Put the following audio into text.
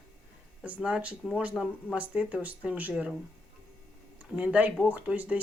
Значить, можна мастити ось тим жиром. Не дай Бог, хтось десь.